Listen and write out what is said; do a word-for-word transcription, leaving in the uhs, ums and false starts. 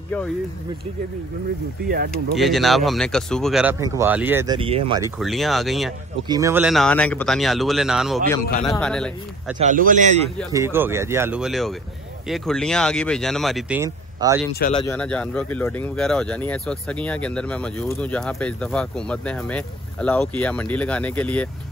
मिट्टी के बीच में मेरी जूती है, ढूंढो। ये जनाब हमने कस्सू वगैरह फेंकवा लिया इधर, ये हमारी खुरलियाँ आ गई हैं। वो कीमे वाले नान है कि पता नहीं आलू वाले नान, वो भी हम खाना खाने लगे। अच्छा आलू वाले हैं जी, ठीक हो गया जी, आलू वाले हो गए। ये खुरलियाँ आ गई भाईजान हमारी तीन। आज इंशाल्लाह जो है ना जानवरों की लोडिंग वगैरह हो जानी है। इस वक्त सगियाँ के अंदर मैं मौजूद हूँ, जहाँ पे इस दफ़ा हुकूमत ने हमें अलाउ किया मंडी लगाने के लिए।